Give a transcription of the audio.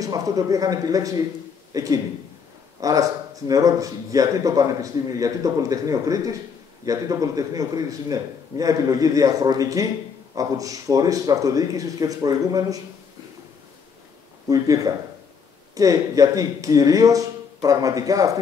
Αυτό το οποίο είχαν επιλέξει εκείνοι. Άρα στην ερώτηση γιατί το Πανεπιστήμιο, γιατί το Πολυτεχνείο Κρήτης, γιατί το Πολυτεχνείο Κρήτης είναι μια επιλογή διαχρονική από τους φορείς της αυτοδιοίκησης και τους προηγούμενους που υπήρχαν. Και γιατί κυρίως πραγματικά αυτή